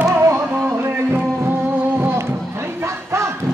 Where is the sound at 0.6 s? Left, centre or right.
Right.